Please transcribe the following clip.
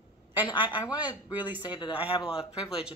And I want to really say that I have a lot of privilege.